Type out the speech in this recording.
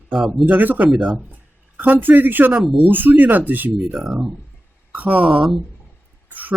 아, 문장 해석합니다. Contradiction은 모순이란 뜻입니다.